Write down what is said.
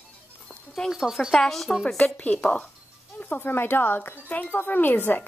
I'm thankful for fashion. Thankful for good people. Thankful for my dog. Thankful for music.